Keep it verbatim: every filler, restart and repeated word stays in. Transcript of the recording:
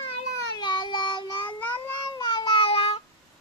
La la la la la la la la.